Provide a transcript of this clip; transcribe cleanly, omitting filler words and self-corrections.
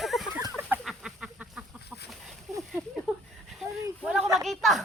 Wala ko makita.